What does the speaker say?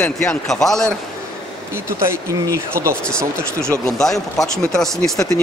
Jan Kawaler i tutaj inni hodowcy są też, którzy oglądają. Popatrzmy, teraz niestety nie